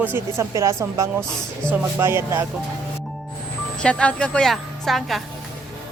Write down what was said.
Pusit, isang pirasong bangus. So magbayad na ako. Shout out ka, kuya. Saan ka?